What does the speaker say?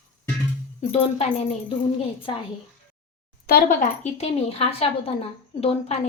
दोन पाण्याने धुवून घ्यायचा आहे. तर बघा, इथे मी हा साबुदाणा दोन पाण्या.